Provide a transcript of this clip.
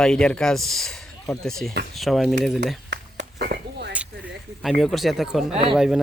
ইটার কাজ করতেছি সবাই মিলে দিলে। আমিও করছি এতক্ষণ, আমার ভাই বোন।